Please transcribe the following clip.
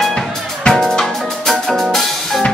(no speech)